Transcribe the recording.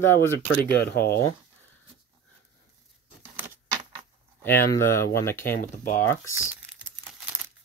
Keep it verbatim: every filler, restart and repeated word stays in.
That was a pretty good haul. And the one that came with the box.